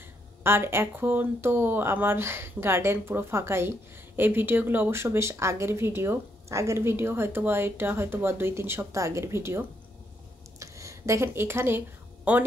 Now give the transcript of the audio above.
আর এখন তো আমার গার্ডেন পুরো ফাঁকাই। এই ভিডিওগুলো অবশ্য বেশ আগের ভিডিও হয়তো বা এটা হয়তো বা 2-3 সপ্তাহ আগের ভিডিও। দেখেন এখানে অনেক।